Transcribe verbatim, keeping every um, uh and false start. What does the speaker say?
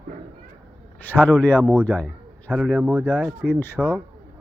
সারুলিয়া মৌজায়। সারুলিয়া মৌজায় তিনশো।